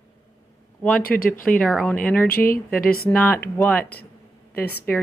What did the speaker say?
want to deplete our own energy. That is not what this